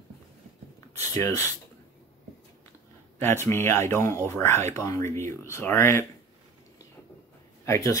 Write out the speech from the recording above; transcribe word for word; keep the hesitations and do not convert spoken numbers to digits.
It's just, that's me. I don't overhype on reviews, alright? I just